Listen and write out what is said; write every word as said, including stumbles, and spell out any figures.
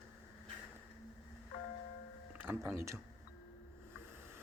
안방이죠.